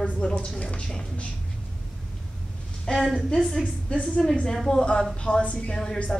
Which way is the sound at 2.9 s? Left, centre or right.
Centre.